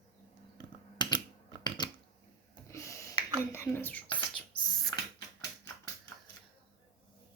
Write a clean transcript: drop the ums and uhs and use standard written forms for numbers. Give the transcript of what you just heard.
Ben hemen şu saçımı sıkayım.